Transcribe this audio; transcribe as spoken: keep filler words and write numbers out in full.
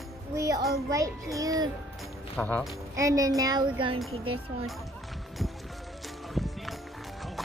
We are right here. Uh-huh. And then now we're going to this one.